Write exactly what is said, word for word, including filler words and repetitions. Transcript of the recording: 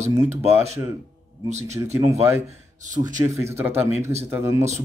Muito baixa, no sentido que não vai surtir efeito o tratamento, porque você está dando uma.